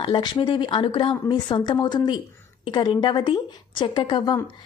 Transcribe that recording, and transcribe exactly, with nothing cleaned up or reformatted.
లక్ష్మీదేవి అనుగ్రహం మీ సొంతమవుతుంది. ఇక రెండవది చెక్క కవ్వం.